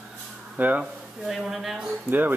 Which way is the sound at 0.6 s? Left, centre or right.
Right.